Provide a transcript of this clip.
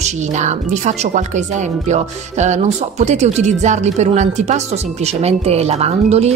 Cucina. Vi faccio qualche esempio, non so, potete utilizzarli per un antipasto semplicemente lavandoli.